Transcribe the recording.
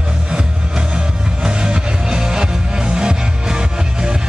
(no speech)